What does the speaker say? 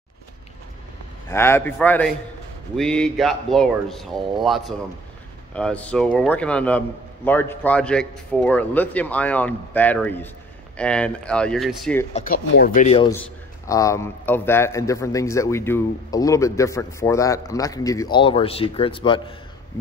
Happy Friday. We got blowers, lots of them. So we're working on a large project for lithium ion batteries. And you're gonna see a couple more videos of that and different things that we do a little bit different for that. I'm not gonna give you all of our secrets, but